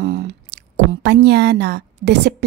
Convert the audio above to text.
Kumpanya na.